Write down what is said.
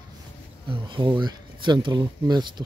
Evo, ovo je centralno mesto.